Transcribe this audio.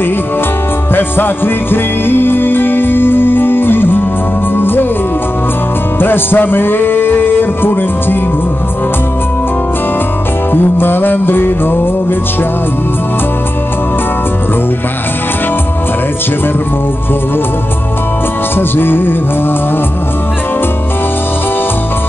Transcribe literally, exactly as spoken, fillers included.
E fa cri cri, yeah. Prestami il ponentino, più malandrino che c'hai. Roma, regge mermoccolo stasera.